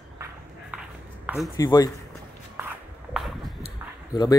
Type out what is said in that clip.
Đấy, Phi. Rồi là.